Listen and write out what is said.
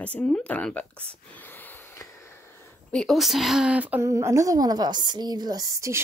Alice in Wonderland books. We also have another one of our sleeveless t-shirts.